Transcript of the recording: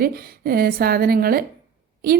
സാധനങ്ങൾ. ഈ